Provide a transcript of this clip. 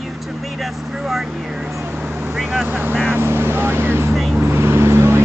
To lead us through our years. Bring us at last with all your saints to joy.